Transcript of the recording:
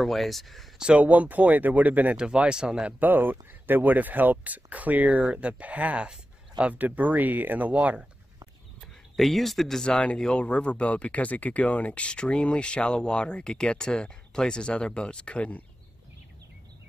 Waterways. So at one point there would have been a device on that boat that would have helped clear the path of debris in the water. They used the design of the old riverboat because it could go in extremely shallow water. It could get to places other boats couldn't.